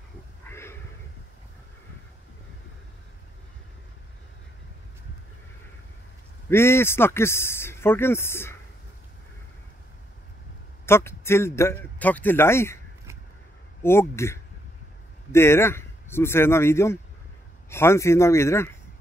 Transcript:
Vi snakkes, folkens. Takk til deg og dere som ser denne videoen. Ha en fin dag videre.